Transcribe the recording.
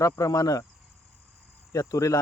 प्रमाणे या तुरीला.